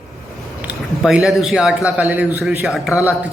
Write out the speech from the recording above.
पहिल्या दिवशी 8 लाख आलेले, दुसऱ्या दिवशी 18 लाख.